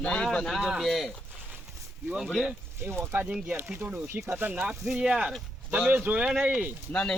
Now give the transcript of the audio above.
નહીં ભત્રીજો બે. એ ઓકાજીન ઘેરથી તો ડોશી ખતરનાક છે યાર, તમે જોયા નહીં. ના, નહીં.